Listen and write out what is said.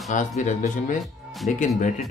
खास भी रेजोल्यूशन में, लेकिन बैटरी।